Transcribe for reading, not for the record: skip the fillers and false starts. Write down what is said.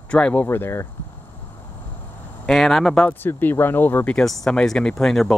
drive over there. And I'm about to be run over because somebody's gonna be putting their boat.